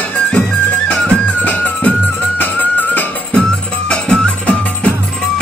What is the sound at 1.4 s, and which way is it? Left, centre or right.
Music, left.